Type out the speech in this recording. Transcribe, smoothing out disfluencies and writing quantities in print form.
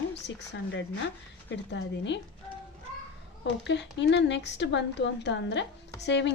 600ನ ಇಡ್ತಾ ಇದ್ದೀನಿ. ಓಕೆ, ಇನ್ನು ನೆಕ್ಸ್ಟ್ ಬಂತು ಅಂತ ಅಂದರೆ ಸೇವಿಂಗ್.